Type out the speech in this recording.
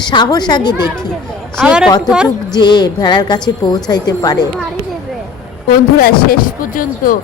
সাহস আগে দেখি সে কতটুক যেয়ে ভেড়ার কাছে পৌঁছাইতে পারে। বন্ধুরা, শেষ পর্যন্ত।